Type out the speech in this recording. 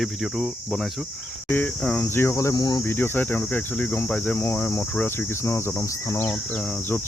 এই ভিডিঅ'টো বনাইছোঁ। এই যিসকলে মোৰ ভিডিঅ' চায়, তেওঁলোকে একচুৱেলি গম পায় যে মই মথুৰা শ্ৰীকৃষ্ণ জন্মস্থানত য'ত।